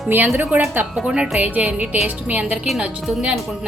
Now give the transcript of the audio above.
మీ అందరూ కూడా తప్పకుండా ట్రై చేయండి. టేస్ట్ మీ అందరికీ నచ్చుతుంది అనుకుంటున్నాను.